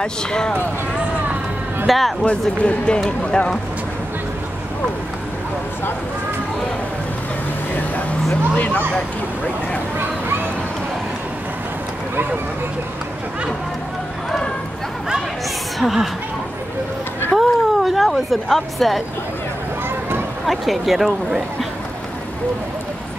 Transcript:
That was a good game, though. Yeah, they're playing up that game right now. So, oh, that was an upset. I can't get over it.